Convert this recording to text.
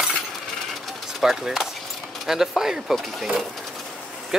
Sparklers. And a fire pokey thingy.